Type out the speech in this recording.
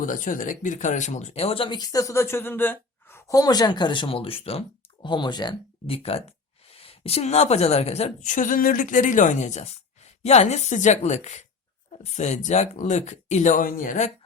Suda çözerek bir karışım oluştu. Hocam ikisi de suda çözündü. Homojen karışım oluştu. Homojen. Dikkat. Şimdi ne yapacağız arkadaşlar? Çözünürlükleriyle oynayacağız. Yani sıcaklık. Sıcaklık ile oynayarak.